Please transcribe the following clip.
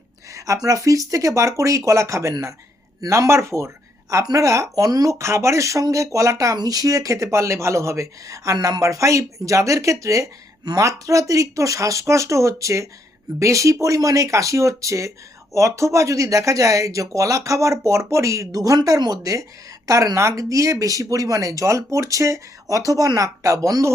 আপনারা ফ্রিজ থেকে বার করেই কলা খাবেন না। নাম্বার 4, আপনারা অন্য খাবারের সঙ্গে কলাটা মিশিয়ে খেতে পারলে ভালো হবে। আর নাম্বার 5, যাদের ক্ষেত্রে মাত্রাতিরিক্ত শ্বাসকষ্ট হচ্ছে, বেশি পরিমাণে কাশি হচ্ছে, অথবা যদি দেখা যায় যে কলা খাবার পরপরই 2 ঘন্টার মধ্যে তার নাক দিয়ে বেশি পরিমাণে জল পড়ছে অথবা নাকটা বন্ধ।